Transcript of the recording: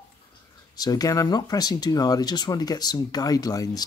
So again, I'm not pressing too hard, I just want to get some guidelines.